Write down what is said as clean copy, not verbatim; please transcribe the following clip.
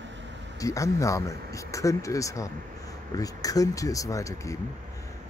Die Annahme, ich könnte es haben oder ich könnte es weitergeben,